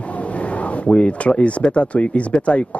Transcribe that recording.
We try, it's better you.